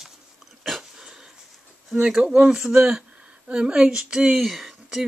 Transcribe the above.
And they got one for the HD.